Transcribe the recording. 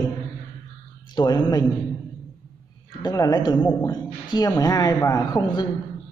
Tuổi mình tức là lấy tuổi Mụ này, chia 12 và không dư.